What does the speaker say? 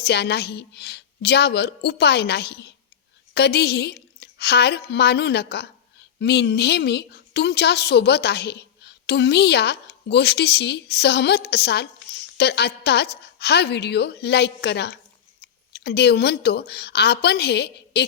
नाही ज्यावर उपाय नाही. कधीही हार मानू नका. मी नेहमी तुमच्या सोबत आहे. तुम्ही या गोष्टीशी सहमत असाल तर आत्ताच हा व्हिडिओ लाईक करा. देव म्हणतो, आपण हे.